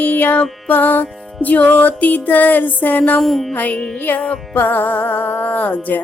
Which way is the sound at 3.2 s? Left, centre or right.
Centre.